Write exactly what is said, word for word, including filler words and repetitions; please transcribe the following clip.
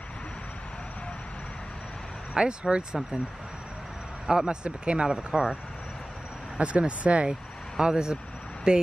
I just heard something. Oh, it must have came out of a car. I was gonna say, oh, there's a baby.